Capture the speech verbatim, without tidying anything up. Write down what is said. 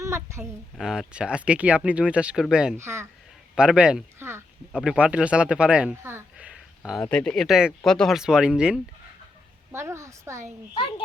আচ্ছা, আজকে কি আপনি জমি চাষ করবেন? হ্যাঁ। পারবেন? হ্যাঁ। আপনি পাওয়ার টিলার চালাতে পারেন? হ্যাঁ। আহ, তো এটা এটা কত horse power engine? বারো horse power engine.